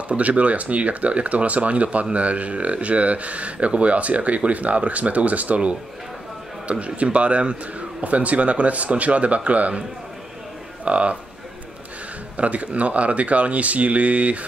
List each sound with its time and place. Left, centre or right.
0.1 s speech: right
10.9 s speech: right
12.4 s speech: right